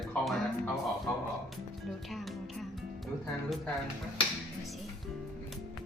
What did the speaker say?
คล่องแล้วนะเข้าออกเข้าออก รู้ทางรู้ทาง รู้ทางรู้ทาง ดูสิ